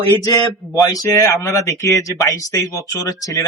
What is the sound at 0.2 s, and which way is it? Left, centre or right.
Speech, left.